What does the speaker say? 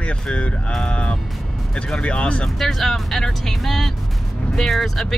Of food. It's going to be awesome. There's entertainment. There's a big